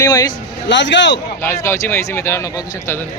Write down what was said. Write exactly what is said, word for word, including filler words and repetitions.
ही म्हैस? लासगाव. लासगावची म्हैस आहे मित्रांनो, बघू शकता तुम्ही.